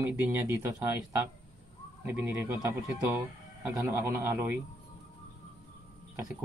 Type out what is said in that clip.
Din niya dito sa stock na binili ko. Tapos ito, naghanap ako ng alloy kasi.